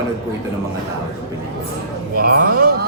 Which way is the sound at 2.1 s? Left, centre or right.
Right.